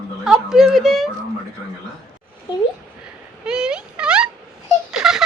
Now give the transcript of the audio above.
അപ്പു എവിടെ?